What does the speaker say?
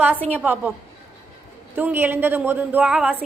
வாசிங்க பார்ப்போம். தூங்கி எழுந்ததும் போதும் துஆ வாசி.